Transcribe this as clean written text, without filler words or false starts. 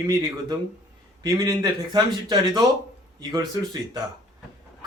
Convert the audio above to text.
비밀이거든. 비밀인데 130짜리도 이걸 쓸 수 있다.